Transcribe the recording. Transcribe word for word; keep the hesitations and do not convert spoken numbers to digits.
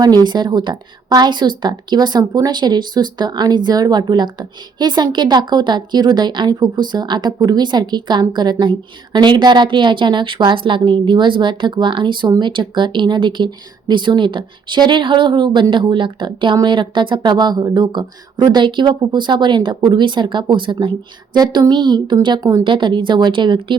निळसर होतात, पाय सुजतात किंवा संपूर्ण शरीर सुस्त आणि जड वाटू लागतं. हे संकेत दाखवतात की हृदय आणि फुफ्फुसं आता पूर्वीसारखी काम करत नाही. अनेकदा रात्री अचानक श्वास लागणे, दिवसभर थकवा आणि सौम्य चक्कर येणं देखील दिसून येतं. शरीर हळूहळू बंद होऊ लागतं. त्यामुळे रक्ताचा प्रवाह डोकं, हृदय किंवा फुफ्फुसापर्यंत पूर्वीसारखा पोहोचत नाही. जर तुम्हीही तुमच्या कोणत्या तरी जवळच्या व्यक्ती.